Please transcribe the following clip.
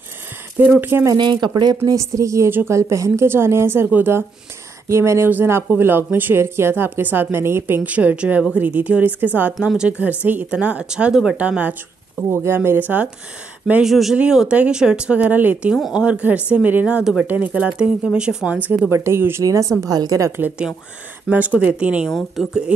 फिर उठ के मैंने कपड़े अपने इस्त्री किए जो कल पहन के जाने हैं सरगोधा। ये मैंने उस दिन आपको व्लॉग में शेयर किया था आपके साथ। मैंने ये पिंक शर्ट जो है वो ख़रीदी थी और इसके साथ ना मुझे घर से ही इतना अच्छा दुपट्टा मैच हो गया मेरे साथ। मैं यूजुअली होता है कि शर्ट्स वगैरह लेती हूँ और घर से मेरे ना दुपट्टे निकल आते हैं, क्योंकि मैं शिफॉन्स के दुपट्टे यूजुअली ना संभाल के रख लेती हूँ, मैं उसको देती नहीं हूँ। तो।